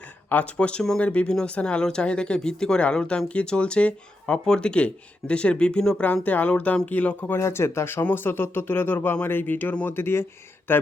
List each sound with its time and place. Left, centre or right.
0.3 s speech: left
6.2 s speech: left
7.3 s speech: left